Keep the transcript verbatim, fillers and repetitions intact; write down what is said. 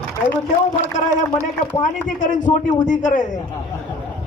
કહ્યું કેવું પણ કરે છે? મને કે પાણીથી કરીને સોટી ઊંધી કરે છે.